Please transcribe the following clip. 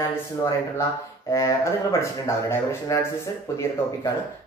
Analysis എന്ന് പറഞ്ഞിട്ടുള്ള അത് നിങ്ങൾ പഠിച്ചിട്ടുണ്ടാവില്ല. ഡയമെൻഷൻ അനാലിസിസ് പുതിയൊരു ടോപ്പിക്കാണ്.